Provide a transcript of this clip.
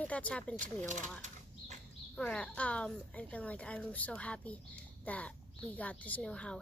That's happened to me a lot. Or I've been like, I'm so happy that we got this new house.